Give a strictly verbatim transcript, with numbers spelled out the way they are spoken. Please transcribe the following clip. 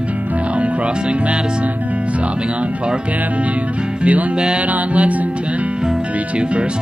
Now I'm crossing Madison, sobbing on Park Avenue, feeling bad on Lexington, three two First.